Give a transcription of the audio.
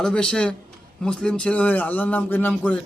ভালোবেসে মুসলিম ছেলে হয়ে আল্লাহর নামকে নাম করে।